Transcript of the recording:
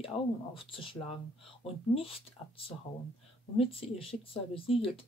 Die Augen aufzuschlagen und nicht abzuhauen, womit sie ihr Schicksal besiegelt.